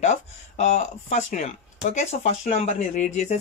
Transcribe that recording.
Of first name. Okay, so first నెంబర్ని read చేసేసి.